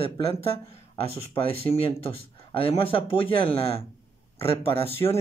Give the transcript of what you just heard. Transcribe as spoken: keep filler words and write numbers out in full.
De planta a sus padecimientos. Además apoya en la reparación.